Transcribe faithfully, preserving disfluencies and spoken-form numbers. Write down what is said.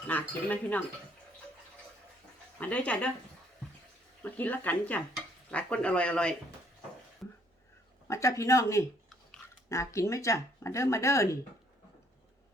น่ากินไหมพี่น้อง มาเด้อจ้ะเด้อ มากินละกันจ้ะหลายคนอร่อยอร่อย มาจ้ะพี่น้องนี่ น่ากินไหมจ้ะมาเด้อมาเด้อนี่